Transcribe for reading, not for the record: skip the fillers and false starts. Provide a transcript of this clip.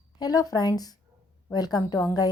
Hello friends, welcome to Angai.